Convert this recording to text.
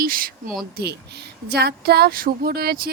মধ্যে। যাত্রা শুভ রয়েছে।